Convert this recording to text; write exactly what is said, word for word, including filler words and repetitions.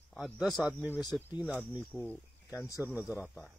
आज दस आदमी में से तीन आदमी को कैंसर नजर आता है।